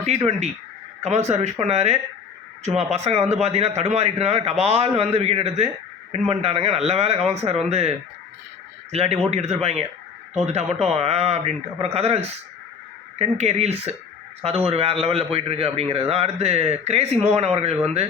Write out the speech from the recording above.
T20 Kamal sir wish பண்ணார். சும்மா பசங்க வந்து பார்த்தீங்கன்னா தடுமாறிட்டு இருந்தாங்க, டபால்னு வந்து விக்கெட் எடுத்து வின் பண்ணிட்டானுங்க. நல்ல வேளை கமல் சார் வந்து இல்லாட்டி ஓட்டி எடுத்துருப்பாங்க, தோத்துட்டா மட்டும் அப்படின்ட்டு. அப்புறம் கதறல்ஸ் 10K reels, அது ஒரு வேறு லெவலில் போயிட்டுருக்கு அப்படிங்கிறது தான். அடுத்து கிரேசி மோகன் அவர்களுக்கு வந்து.